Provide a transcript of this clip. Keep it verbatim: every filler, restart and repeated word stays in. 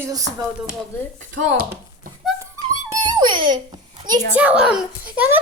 Dosypał do wody. Kto? No to mój były! Nie Ja. chciałam! Ja.